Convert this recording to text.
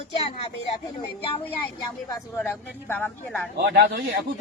ကြံထားပေးတာဖေနာမည်ပြောင်းလို့ရရင်ပြောင်းပေးပါဆိုတော့ဒါခုနထိဘာမှမဖြစ်လာဘူး။ ဩဒါဆိုရင်အခု။